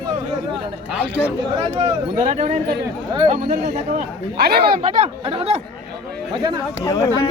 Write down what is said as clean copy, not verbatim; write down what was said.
అదే.